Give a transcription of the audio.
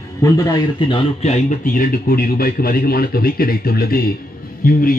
9452 கோடி ரூபாய்க்கும் அதிகமான தொகை கிடைத்துள்ளது. யூரியா.